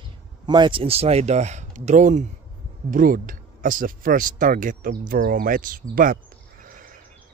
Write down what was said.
Mites inside the drone brood as the first target of varroa mites, but